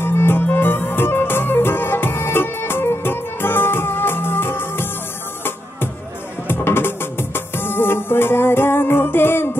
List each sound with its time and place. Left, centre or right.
0.0 s music: left
6.4 s music: left